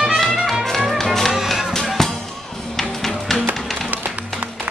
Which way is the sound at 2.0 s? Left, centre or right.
Centre.